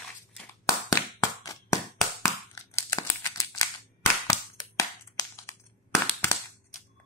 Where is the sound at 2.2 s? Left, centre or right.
Centre.